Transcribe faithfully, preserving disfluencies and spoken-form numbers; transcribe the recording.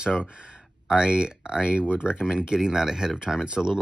So I, I would recommend getting that ahead of time. It's a little